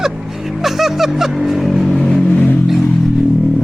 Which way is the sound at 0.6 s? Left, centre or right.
Centre.